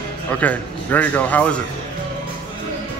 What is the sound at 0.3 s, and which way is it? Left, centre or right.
A man's voice, centre.